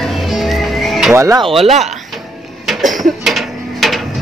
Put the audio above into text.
Wala, wala.